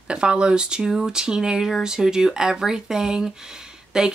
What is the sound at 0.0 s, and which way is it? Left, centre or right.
Speech, right.